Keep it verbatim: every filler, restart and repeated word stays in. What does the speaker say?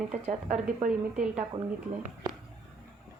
त्याच्यात अर्धी पळी मी तेल टाकून घेतले.